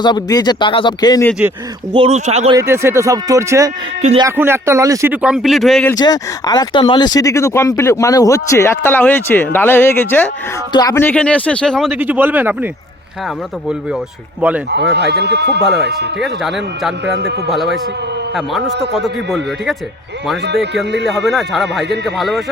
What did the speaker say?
সব দিয়েছে, টাকা সব খেয়ে নিয়েছে, গরু ছাগল এটে সেটে সব চড়ছে। কিন্তু এখন একটা knowledge city complete হয়ে গেছে, আর একটা নলেজ সিটি কিন্তু কমপ্লিট মানে হচ্ছে, একতলা হয়েছে, ঢালাই হয়ে গেছে। তো আপনি এখানে এসে সে সম্বন্ধে কিছু বলবেন আপনি? হ্যাঁ, আমরা তো বলবোই অবশ্যই। বলেন। আমরা ভাইজানকে খুব ভালোবাসি, ঠিক আছে, জানেন, জান প্রাণ দিয়ে খুব ভালোবাসি। হ্যাঁ, মানুষ তো কত কি বলবে, ঠিক আছে, মানুষের দিকে কেন দিলে হবে না, যারা ভাইজানকে ভালোবাসে।